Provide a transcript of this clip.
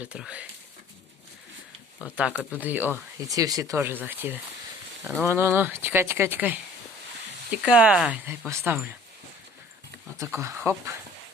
Трохи. Отак от буде. О, і ці всі теж захотіли. Ану, ану, ану, тікай, тікай, тікай. Тікай, дай поставлю. Отако, хоп.